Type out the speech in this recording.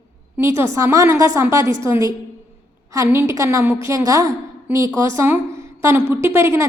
నీతో సమానంగా సంపాదిస్తుంది. అన్నింటికన్నా ముఖ్యంగా నీకోసం తను పుట్టి పెరిగిన